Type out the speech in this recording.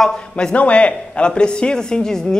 Mas não é. Ela precisa sim de